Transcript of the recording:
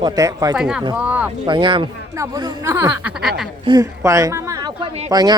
พ่อแตะควายถูกเนาะ ควายงาม เนาะบ่ดุเนาะ ควาย มา มาเอาควายแม่ ควายงา